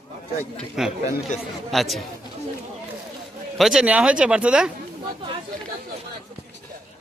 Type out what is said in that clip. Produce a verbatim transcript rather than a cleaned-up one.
হ্যাঁ। আচ্ছা, হয়েছে, নেওয়া হয়েছে পার্থদা?